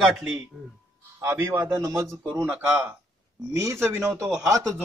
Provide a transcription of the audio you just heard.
गाठली. अभिवादन मज करू नका, मीच विनवतो हात.